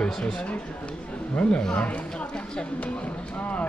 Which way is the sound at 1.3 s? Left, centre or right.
Left.